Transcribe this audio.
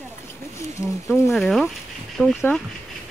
똥 마려? 똥 싸?